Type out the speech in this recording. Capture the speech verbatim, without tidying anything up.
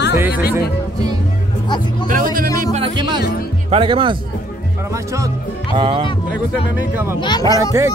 Sí, sí, sí. Pregúnteme a mí, ¿para qué más? ¿Para qué más? Para más shot. Ah. Pregúnteme a mí, cama. ¿Para qué?